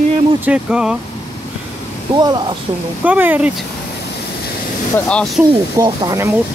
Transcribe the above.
Riemu tsekaa. Tuolla asuu mun kaverit. Tai asuu, kohtahan ne muuttaa.